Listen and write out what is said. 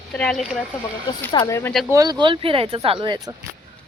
तर या लेकराचं बघा कसं चालू आहे, म्हणजे गोल गोल फिरायचं चालू आहे याचं.